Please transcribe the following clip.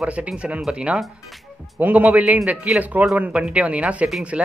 போகிற செட்டிங்ஸ் என்னென்னு பார்த்தீங்கன்னா, உங்கள் மொபைல்லே இந்த கீழே ஸ்க்ரோல் டவுன் பண்ணிட்டே வந்தீங்கன்னா செட்டிங்ஸில்.